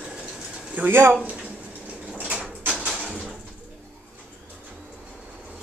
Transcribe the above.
Here we go.